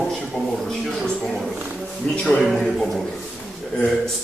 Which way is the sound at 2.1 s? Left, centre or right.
Centre.